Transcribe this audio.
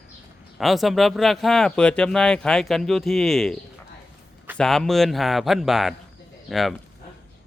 เอาสำหรับราคาเปิดจำหน่ายขายกันอยู่ที่ 35,000 บาทนะครับ